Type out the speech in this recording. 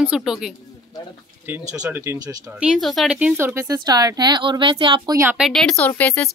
सूटों की? 300 350 स्टार्ट। 300 350 रुपए से स्टार्ट है और वैसे आपको यहाँ पे 150 रुपए से।